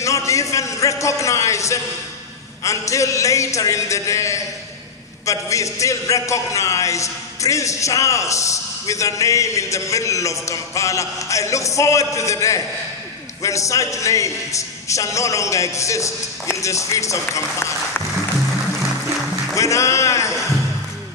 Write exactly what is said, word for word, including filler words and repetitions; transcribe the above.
Not even recognize him until later in the day. But we still recognize Prince Charles with a name in the middle of Kampala. I look forward to the day when such names shall no longer exist in the streets of Kampala. When I